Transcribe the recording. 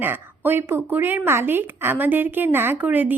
না, ওই পুকুরের মালিক আমাদেরকে না করে।